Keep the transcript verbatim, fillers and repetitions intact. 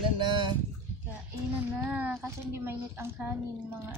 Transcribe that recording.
Na na. Kainan na. Kasi hindi mainit ang kanin, mga.